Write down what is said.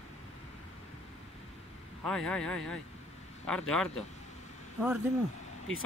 Hai, hai, hai, hai. Arde, arde. Arde, mă. Păi.